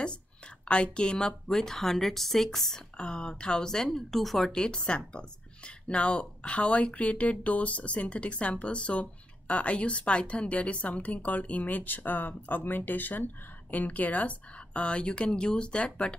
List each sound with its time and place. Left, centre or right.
0.7 s a woman's voice: left; by 4.5 s centre
4.5 s a woman's voice: centre